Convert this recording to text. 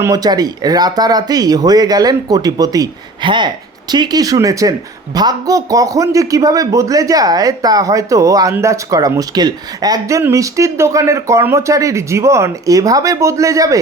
কর্মচারী রাতারাতি হয়ে গেলেন কোটিপতি। হ্যাঁ, ঠিকই শুনেছেন। ভাগ্য কখন যে কিভাবে বদলে যায় তা হয়তো আন্দাজ করা মুশকিল। একজন মিষ্টির দোকানের কর্মচারীর জীবন এভাবে বদলে যাবে।